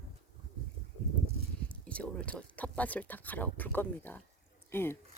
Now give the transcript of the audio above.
이제 오늘 저 텃밭을 다 갈아엎을 겁니다. 예.